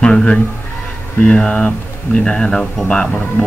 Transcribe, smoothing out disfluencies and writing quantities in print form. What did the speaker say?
មើលឃើញវានេះដែរឥឡូវពិបាកបូ